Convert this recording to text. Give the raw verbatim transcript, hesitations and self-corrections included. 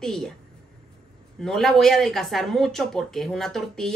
No la voy a adelgazar mucho porque es una tortilla.